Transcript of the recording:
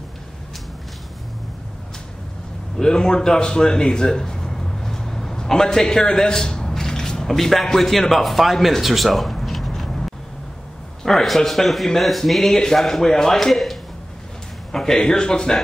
A little more dust when it needs it. I'm going to take care of this. I'll be back with you in about 5 minutes or so. All right, so I spent a few minutes kneading it, got it the way I like it. Okay, here's what's next.